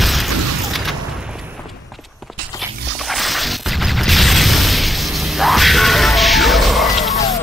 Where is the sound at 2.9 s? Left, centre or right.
Centre.